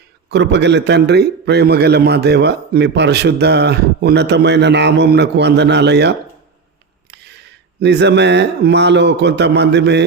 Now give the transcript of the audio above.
కృపగల తండ్రి, ప్రేమగల మా దేవ, మీ పరిశుద్ధ ఉన్నతమైన నామమునకు వందనాలయ్యా. నిజమే, మాలో కొంతమంది.